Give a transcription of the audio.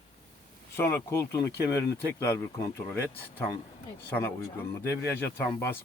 Sonra koltuğunu, kemerini tekrar bir kontrol et. Tam sana uygun mu? Debriyaja tam bas.